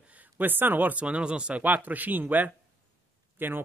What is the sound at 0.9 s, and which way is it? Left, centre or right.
Speech, right.